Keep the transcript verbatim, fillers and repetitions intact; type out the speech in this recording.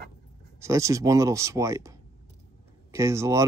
So that's just one little swipe. Okay, there's a lot